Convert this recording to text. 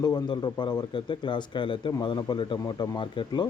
200 రూపాయల వరకు అయితే క్లాస్ కాయలు అయితే మదనపల్లి టమోటా మార్కెట్లో.